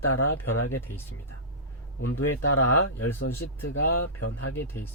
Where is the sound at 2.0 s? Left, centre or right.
Left.